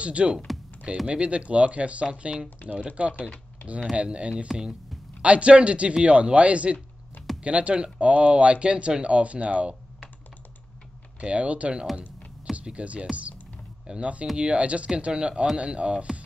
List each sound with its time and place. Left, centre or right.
0.0 s speech: right
11.1 s speech: right